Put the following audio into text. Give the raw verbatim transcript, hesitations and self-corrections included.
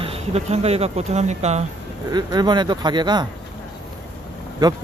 이렇게 한가해 갖고 어떡합니까? 일- 일본에도 가게가 몇